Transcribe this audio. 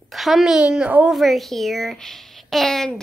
coming over here and